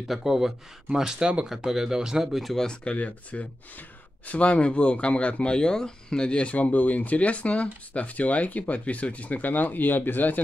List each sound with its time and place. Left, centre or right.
0.1 s speech: centre
2.4 s speech: centre; by 10.4 s left